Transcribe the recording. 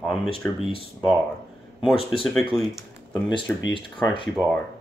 On Mr. Beast's bar. More specifically, the Mr. Beast Crunchie Bar.